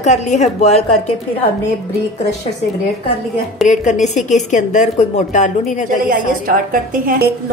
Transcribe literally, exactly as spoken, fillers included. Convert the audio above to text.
कर लिया है। बॉयल करके फिर हमने बारीक क्रशर से ग्रेट कर लिया है। ग्रेट करने से कि इसके अंदर कोई मोटा आलू नहीं लगा। चलिए आइए स्टार्ट करते हैं। एक।